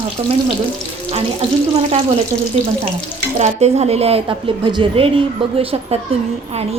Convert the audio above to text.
कमेंटमधून आणि अजून तुम्हाला काय बोलायचं असेल ते पण सांगा. तर आता झालेले आहेत आपले भजे रेडी, बघू शकतात तुम्ही. आणि.